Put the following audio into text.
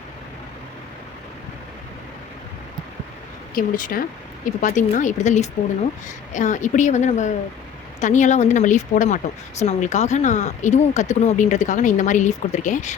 Okay, முடிச்சிட்டேன். இப்போ பார்த்தீங்கன்னா இப்படி தான் லீஃப் போடணும். இப்படியே வந்து நம்ம தனியெல்லாம் வந்து நம்ம லீஃப் போட மாட்டோம். ஸோ நான் உங்களுக்காக நான் இதுவும் கற்றுக்கணும் அப்படின்றதுக்காக நான் இந்த மாதிரி லீஃப் கொடுத்துருக்கேன்.